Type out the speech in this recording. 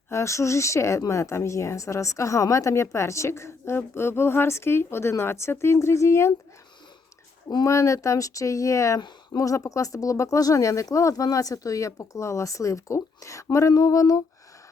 Що ж ще в мене там є? Зараз. Ага, у мене там є перчик болгарський, 11-й інгредієнт. У мене там ще є, можна покласти було баклажан, я не клала. 12-ю я поклала сливку мариновану.